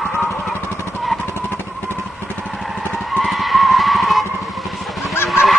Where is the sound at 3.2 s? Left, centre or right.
Centre.